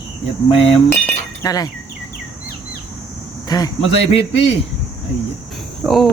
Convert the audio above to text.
เหยียดแมม อะไร ใช่ มันใส่ผิดพี่ไอ้เหี้ย โอ้